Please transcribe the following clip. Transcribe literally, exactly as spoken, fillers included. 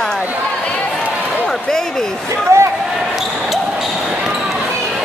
Poor baby.